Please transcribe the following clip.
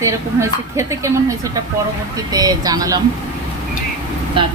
এরকম হয়েছে, খেতে কেমন হয়েছে এটা পরবর্তীতে জানালাম।